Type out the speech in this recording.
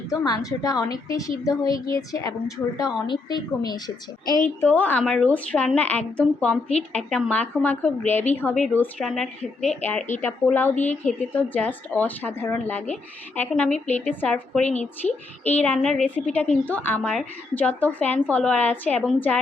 তো মাংসটা অনেকটাই সিদ্ধ হয়ে গিয়েছে এবং ঝোলটা অনেকটাই কমে এসেছে। এই তো আমার রোস্ট রান্না একদম কমপ্লিট। একটা মাখো মাখো গ্রেভি হবে রোস্ট রান্নার ক্ষেত্রে, আর এটা পোলাও দিয়ে খেতে তো জাস্ট অসাধারণ লাগে। এখন আমি প্লেটে সার্ভ করে নিচ্ছি। এই রান্নার রেসিপিটা কিন্তু আমার যত ফ্যান ফলোয়ার আছে এবং যার